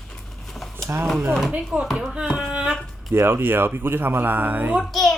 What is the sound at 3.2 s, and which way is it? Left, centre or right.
Speech, right.